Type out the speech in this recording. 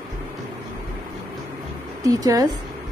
Teachers.